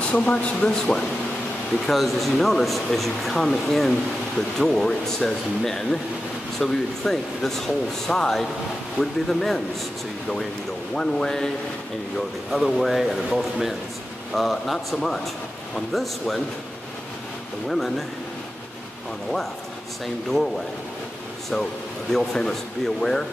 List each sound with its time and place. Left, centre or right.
0.1 s speech: left
1.9 s speech: centre
11.0 s speech: centre
17.6 s speech: centre
22.1 s speech: centre